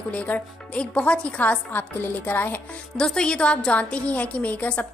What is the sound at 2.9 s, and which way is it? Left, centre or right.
A woman's voice, centre.